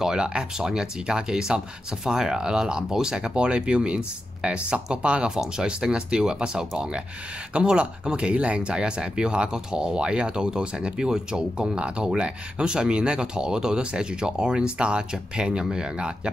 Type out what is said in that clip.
蓋啦，Epson 嘅自家機芯，Sapphire 啦，藍寶石嘅玻璃錶面。10個巴嘅防水 stainless steel 嘅不鏽鋼嘅，咁好啦，咁啊幾靚仔啊！成隻錶下個陀位啊，到成隻錶去做工啊，都好靚。咁上面呢個陀嗰度都寫住咗 Orient Star Japan 咁樣樣啊，日。